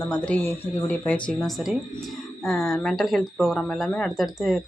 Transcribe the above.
மாதிரி இருக்கக்கூடிய பயிற்சிகளும் சரி, mental health program எல்லாமே அடுத்தடுத்து.